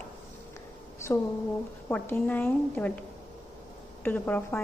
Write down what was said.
So 49 divided to the power of 5.